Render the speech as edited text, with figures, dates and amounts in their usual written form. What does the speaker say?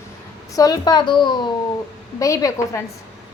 ಸ್ವಲ್ಪ ಅದು ಬೇಯಬೇಕು ಫ್ರೆಂಡ್ಸ್.